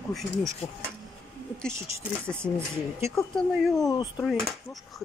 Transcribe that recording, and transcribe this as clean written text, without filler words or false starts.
Такую фигнюшку. 1479. И как-то на ее стройненьких ножках.